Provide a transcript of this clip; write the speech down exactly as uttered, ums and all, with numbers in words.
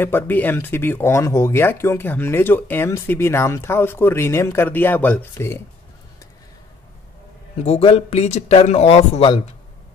पर भी M C B on हो गया, क्योंकि हमने जो M C B नाम था उसको रीनेम कर दिया है बल्ब से। Google please turn off bulb.